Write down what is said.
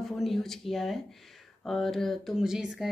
Phone use किया है और तो मुझे इसका।